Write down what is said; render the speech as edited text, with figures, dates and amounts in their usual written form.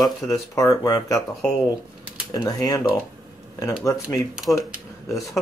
Up to this part where I've got the hole in the handle, and it lets me put this hook.